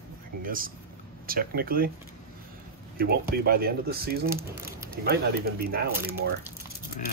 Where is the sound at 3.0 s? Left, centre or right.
Right.